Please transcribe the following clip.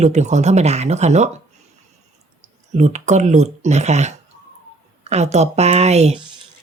หลุดเป็นของธรรมดาเนาะค่ะเนาะ หลุดก็หลุดนะคะ เอาต่อไป